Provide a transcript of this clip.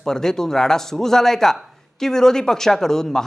स्पर्धेतून राडा सुरू झालाय का, की विरोधी पक्षाकडून?